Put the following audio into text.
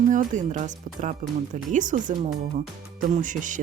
Не один раз потрапимо до лісу зимового, тому що ще